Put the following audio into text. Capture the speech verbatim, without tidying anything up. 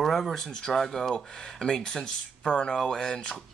Forever since Drago, I mean, since Spurno and